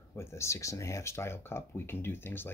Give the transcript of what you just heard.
With a 6.5 style cup, we can do things like